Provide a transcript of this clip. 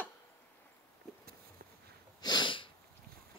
(no speech)